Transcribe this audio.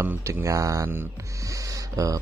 Dengan